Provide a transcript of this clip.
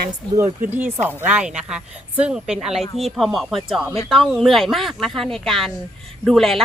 โดยพื้นที่ 2 ไร่นะคะ ซึ่งเป็นอะไรที่พอเหมาะพอเจาะไม่ต้องเหนื่อยมากนะคะ ในการดูแล